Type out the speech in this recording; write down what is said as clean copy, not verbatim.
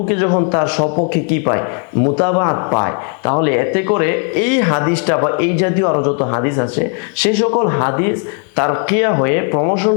যখন তার সপক্ষে কি পায়, মুতাবাআত পায়, তাহলে এতে করে এই হাদিসটা বা এই জাতীয় আরো যত হাদিস আছে সে সকল হাদিস তারকিয়া হয়ে প্রমোশন।